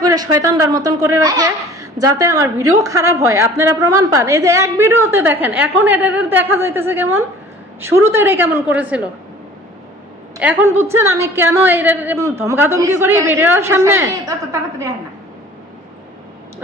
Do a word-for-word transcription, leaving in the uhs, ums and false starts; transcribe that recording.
করে শয়তানটার মতন করে রাখে, যাতে আমার ভিডিও খারাপ হয়। আপনারা প্রমাণ পান। এই যে এক ভিডিওতে দেখেন, এখন এটা দেখা যাইতেছে কেমন, শুরুতে এটা কেমন করেছিল, এখন বুঝছেন আমি কেন এর ধমকাধমকি করি ভিডিওর সামনে। তাড়াতাড়ি। না।